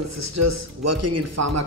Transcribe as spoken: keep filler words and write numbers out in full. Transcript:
Sisters working in pharma.